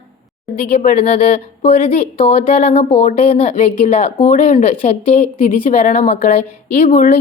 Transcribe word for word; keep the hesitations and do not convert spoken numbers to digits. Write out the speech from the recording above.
ശ്രദ്ധിക്കപ്പെടുന്നത്. പൊരുതി തോറ്റാലങ്ങ് പോട്ടെ എന്ന് വെക്കില്ല, കൂടെയുണ്ട്, ശക്തിയായി തിരിച്ചു വരണം മക്കളെ. ഈ ബുള്ളിങ്.